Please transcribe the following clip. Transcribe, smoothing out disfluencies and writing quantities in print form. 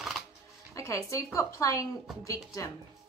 Okay, so you've got playing victim.